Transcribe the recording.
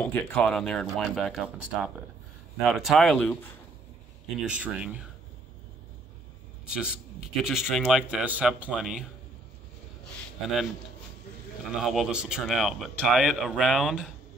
Won't get caught on there and wind back up and stop it. Now to tie a loop in your string, just get your string like this, have plenty, and then I don't know how well this will turn out, but tie it around